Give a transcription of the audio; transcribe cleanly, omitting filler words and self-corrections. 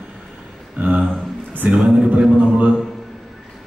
cinema എന്നൊക്കെ പറയുമ്പോൾ നമ്മൾ